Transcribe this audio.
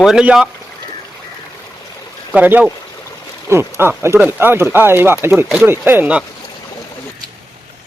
പോരുന്നില്ല, ഒക്കെ റെഡിയാവും. ആ, വലിച്ചൂടെ, ആ വലിച്ചൂടെ, ആ വാ, വലിച്ചൂടി വലിച്ചൂടി. എന്നാ.